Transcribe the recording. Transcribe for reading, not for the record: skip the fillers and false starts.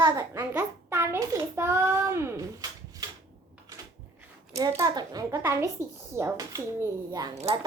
ต่อจากนั้นก็ตามด้วยสีส้ม แล้วต่อจากนั้นก็ตามด้วยสีเขียว สีเหลือง แล้ว